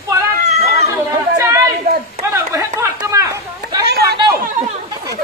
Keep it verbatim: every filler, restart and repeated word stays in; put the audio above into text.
Bỏ ra. Trái. Bắt đầu phải hết bọt cơ mà. Đã hết bọt đâu.